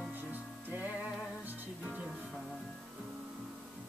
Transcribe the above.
Just dares to be different.